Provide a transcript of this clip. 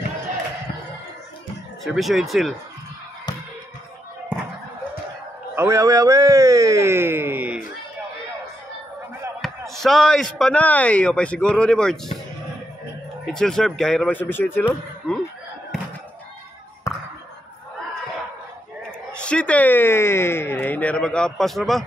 Servisyo Itzel. Away, away, away! Size panay! O pa'y siguro ni Birds. Itzel serve. Kaya mag servisyo Itzel, oh. Hmm? City! Hindi na mag-apas na ba?